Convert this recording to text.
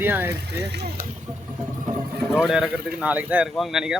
ஆயிடுச்சு. ரோடு இறக்குறதுக்கு நாளைக்கு தான் இறக்குவாங்கன்னு நினைக்கிறேன்.